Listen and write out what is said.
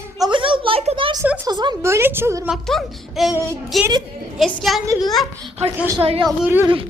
Abone olup like atarsanız Hasan böyle çıldırmaktan geri eski haline döner. Arkadaşlar, yalvarıyorum.